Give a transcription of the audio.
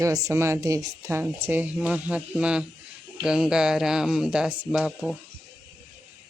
સમાધિ સ્થાન છે મહાત્મા ગંગારામદાસ બાપુ.